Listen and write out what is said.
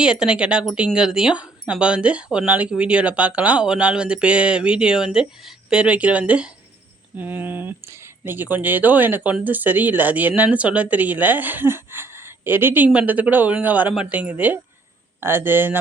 எத்தனை கெடா குட்டிங்கிறதையும் நம்ம வந்து ஒரு நாளைக்கு வீடியோவில் பார்க்கலாம். ஒரு நாள் வந்து வீடியோ வந்து பேர் வைக்கிற வந்து இன்றைக்கி கொஞ்சம் ஏதோ எனக்கு வந்து சரியில்லை, அது என்னன்னு சொல்ல தெரியல. எடிட்டிங் பண்ணுறது கூட ஒழுங்காக வர மாட்டேங்குது. அது.